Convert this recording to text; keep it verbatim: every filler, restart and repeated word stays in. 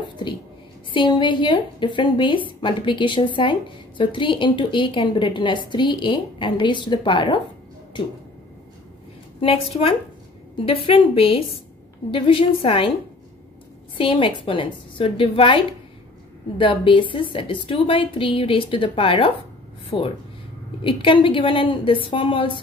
Three. Same way here, different base, multiplication sign. So three into a can be written as three a and raised to the power of two. Next one, different base, division sign, same exponents. So divide the bases, that is two by three raised to the power of four. It can be given in this form also.